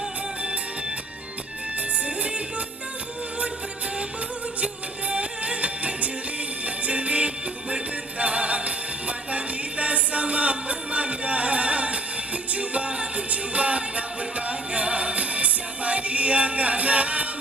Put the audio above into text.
Seribu tahun bertemu juga. Menjeling, menjeling ku bergetar, mata kita sama memandang. Ku cuba nak bertanya, siapa dia karena.